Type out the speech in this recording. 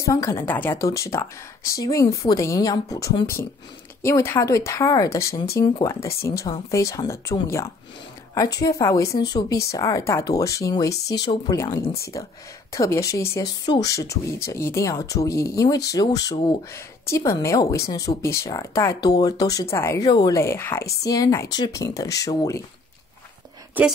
酸可能大家都知道是孕妇的营养补充品，因为它对胎儿的神经管的形成非常的重要。而缺乏维生素 B12大多是因为吸收不良引起的，特别是一些素食主义者一定要注意，因为植物食物基本没有维生素 B12，大多都是在肉类、海鲜、奶制品等食物里。接下